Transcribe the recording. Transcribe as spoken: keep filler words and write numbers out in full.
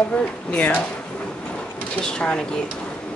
Yeah. So, just trying to get.